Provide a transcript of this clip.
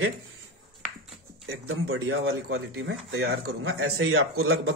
एकदम बढ़िया वाली क्वालिटी में तैयार करूंगा। ऐसे ही आपको लगभग।